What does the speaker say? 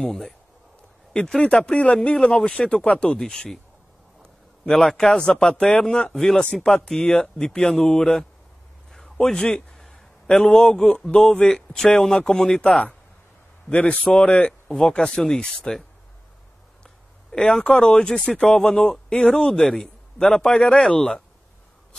Comune. Il 30 aprile 1914, nella casa paterna Villa Simpatia di Pianura. Oggi è luogo dove c'è una comunità delle suore vocazioniste. E ancora oggi si trovano i ruderi della Pagliarella.